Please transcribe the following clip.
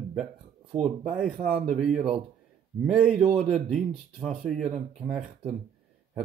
voorbijgaande wereld, mee door de dienst van 's Heren knechten.